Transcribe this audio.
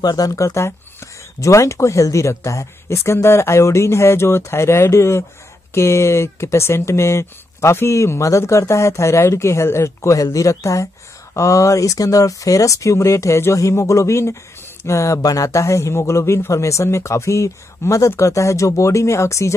प्रदान करता है, ज्वाइंट को हेल्दी रखता है। इसके अंदर आयोडीन है जो थायराइड के पेशेंट में काफ़ी मदद करता है, थायराइड को हेल्दी रखता है। और इसके अंदर फेरस फ्यूमरेट है जो हीमोग्लोबिन बनाता है, हीमोग्लोबिन फॉर्मेशन में काफ़ी मदद करता है, जो बॉडी में ऑक्सीजन।